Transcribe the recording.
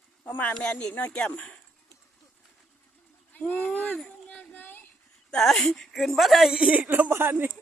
พม่าแมนอีกเนาะแก้ม โอ้ย ตายขึ้นบ่ได้อีกแล้วบ้านนี้